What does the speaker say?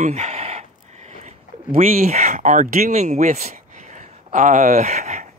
We are dealing with